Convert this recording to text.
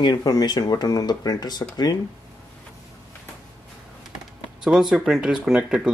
Information button on the printer screen. So once your printer is connected to